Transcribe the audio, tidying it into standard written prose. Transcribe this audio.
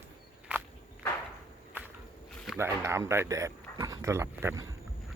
ได้น้ำได้แดดสลับกัน